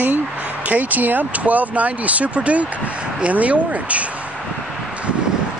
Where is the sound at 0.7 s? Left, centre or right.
Right.